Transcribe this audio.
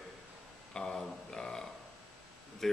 There.